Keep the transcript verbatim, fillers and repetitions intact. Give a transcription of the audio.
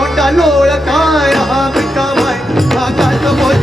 लोळ काय हा भिकाबाई. आकाश.